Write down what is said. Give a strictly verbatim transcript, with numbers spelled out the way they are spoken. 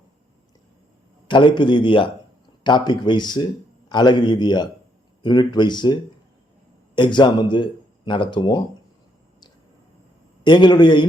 தலைப்பு ரீதியாக topic wise, அலகு ரீதியாக unit wise exam வந்து நடத்துவோம். எங்களுடைய.